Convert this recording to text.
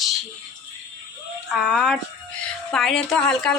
আর বাইরে তো হালকা।